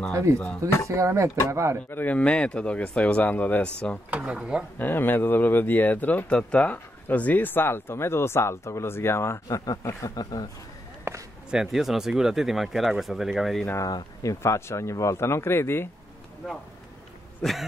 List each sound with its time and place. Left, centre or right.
0.1 s speech: right
1.9 s speech: left
2.1 s speech: centre
4.2 s speech: centre
4.7 s speech: left
9.8 s a man's voice: left
11.1 s a sound: right
11.5 s speech: centre
14.2 s speech: left
17.4 s speech: centre